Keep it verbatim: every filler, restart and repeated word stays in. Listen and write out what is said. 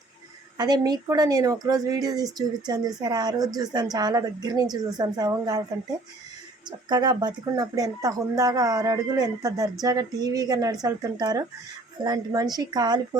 అదే మీకు కూడా నేను ఒకరోజు వీడియో తీసి చూపించాను చూసారా, ఆ రోజు చూసాను, చాలా దగ్గర నుంచి చూసాను శవం కాలుతుంటే. చక్కగా బతికున్నప్పుడు ఎంత హుందాగా ఆరు అడుగులు ఎంత దర్జాగా టీవీగా నడిచెళ్తుంటారో అలాంటి మనిషి కాలిపో.